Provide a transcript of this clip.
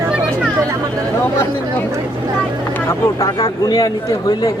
আপু, টাকা গুনিয়া নিতে হইলে।